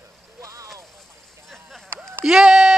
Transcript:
Wow. Oh my God. Yeah!